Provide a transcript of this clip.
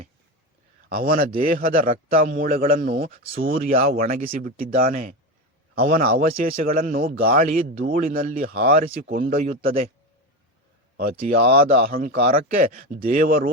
ಅವನ ದೇಹದ ರಕ್ತ ಮೂಳೆಗಳನ್ನು ಸೂರ್ಯ ಒಣಗಿಸಿಬಿಟ್ಟಿದ್ದಾನೆ. ಅವನ ಅವಶೇಷಗಳನ್ನು ಗಾಳಿ ಧೂಳಿನಲ್ಲಿ ಹಾರಿಸಿ ಕೊಂಡೊಯ್ಯುತ್ತದೆ. ಅತಿಯಾದ ಅಹಂಕಾರಕ್ಕೆ ದೇವರು.